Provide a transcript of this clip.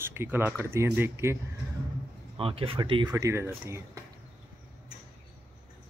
की कलाकृतियाँ देख के आंखें फटी की फटी रह जाती हैं।